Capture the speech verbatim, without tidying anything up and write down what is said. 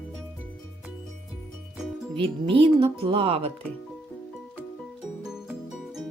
Відмінно плавати.